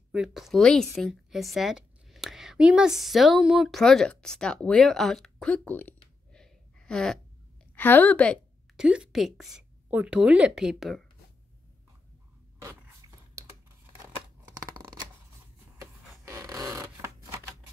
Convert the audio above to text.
replacing, he said. We must sell more products that wear out quickly. How about toothpicks or toilet paper?